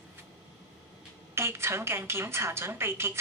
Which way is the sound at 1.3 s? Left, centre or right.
Right.